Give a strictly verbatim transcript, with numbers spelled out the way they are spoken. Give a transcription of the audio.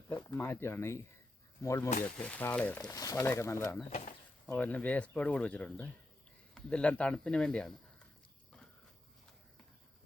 മാറ്റിയാണ് ഈ മോൾമുടിയൊക്കെ, പാളയൊക്കെ, വളയൊക്കെ നല്ലതാണ്. അതുപോലെ തന്നെ വേസ്റ്റ് ബോർഡ് കൂടി വെച്ചിട്ടുണ്ട്. ഇതെല്ലാം തണുപ്പിന് വേണ്ടിയാണ്.